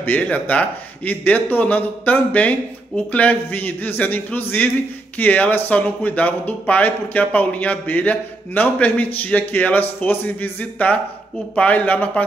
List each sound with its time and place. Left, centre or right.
0.2 s a man's voice: left